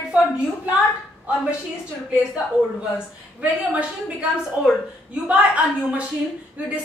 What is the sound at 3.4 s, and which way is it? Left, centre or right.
A woman's voice, centre.